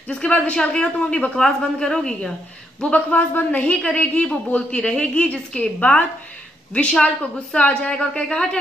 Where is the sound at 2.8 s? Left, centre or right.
Left.